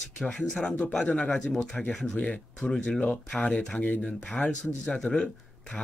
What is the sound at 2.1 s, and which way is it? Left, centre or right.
Speech, left.